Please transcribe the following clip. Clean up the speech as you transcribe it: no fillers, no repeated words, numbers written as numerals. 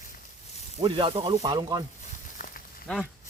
โอ้ยเดี๋ยวเราต้องเอาลูกปลาลงก่อน นะ